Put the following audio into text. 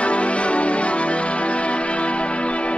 (no speech)